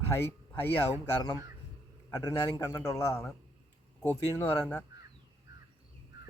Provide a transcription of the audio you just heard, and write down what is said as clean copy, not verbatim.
High ആവും. കാരണം adrenaline content ഉള്ളതാണ്. കോഫി എന്ന് പറയുന്ന.